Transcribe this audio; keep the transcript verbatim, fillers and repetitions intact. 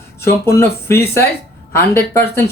সম্পূর্ণ free size, hundred percent.